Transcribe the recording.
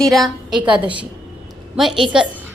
Indira Ekadashi. Mug.